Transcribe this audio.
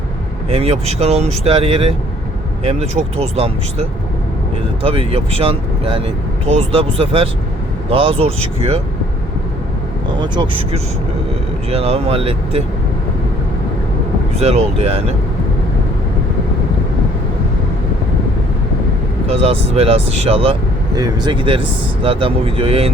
Hem yapışkan olmuştu her yeri hem de çok tozlanmıştı. Tabii yapışan yani toz da bu sefer daha zor çıkıyor. Ama çok şükür Cihan abim halletti. Güzel oldu yani. Kazasız belasız inşallah evimize gideriz. Zaten bu videoyu yayın.